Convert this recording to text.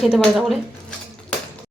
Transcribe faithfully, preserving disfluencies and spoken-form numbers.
খেতে পারে না বলে।